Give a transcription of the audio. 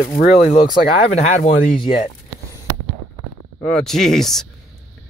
It really looks like I haven't had one of these yet. Oh, jeez.